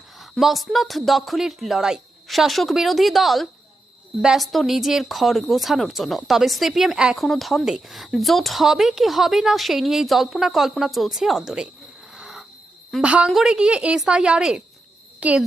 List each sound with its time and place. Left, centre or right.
0.2 s speech: centre
12.1 s cricket: centre
13.0 s a woman's voice: centre